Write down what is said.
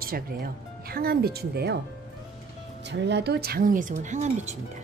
그래요. 항암 배추인데요. 전라도 장흥에서 온 항암 배추입니다.